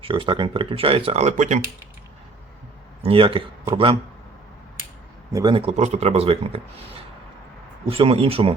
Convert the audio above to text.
Що ось так він переключається, але потім ніяких проблем не виникло, просто треба звикнути. У всьому іншому.